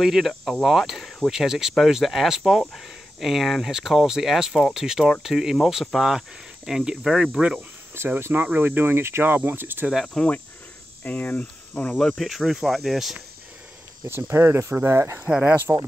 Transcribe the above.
A lot, which has exposed the asphalt and has caused the asphalt to start to emulsify and get very brittle. So it's not really doing its job once it's to that point. And on a low pitch roof like this, it's imperative for that asphalt to